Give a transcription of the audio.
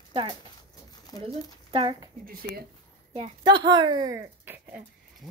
Dark. What is it? Dark. Did you see it? Yeah. Dark.